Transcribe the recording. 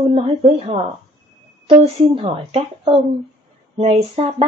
Nói với họ: Tôi xin hỏi các ông, ngày Sa-bát.